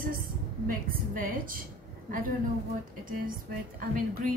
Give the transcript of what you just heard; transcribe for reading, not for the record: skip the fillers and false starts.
This is mixed veg. I don't know what it is with, I mean green.